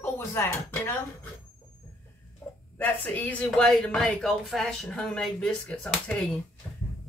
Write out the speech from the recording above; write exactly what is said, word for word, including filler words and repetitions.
Was that, you know? That's the easy way to make old-fashioned homemade biscuits, I'll tell you.